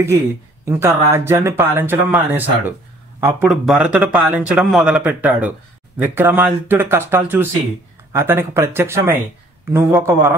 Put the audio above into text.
ఇంకా రాజ్యాన్ని పాలించడం మానేశాడు. అప్పుడు భరతుడు పాలించడం మొదలుపెట్టాడు. విక్రమాదిత్యుడి కష్టాలు చూసి అతనికి ప్రత్యక్షమై, నువ్వొక వరం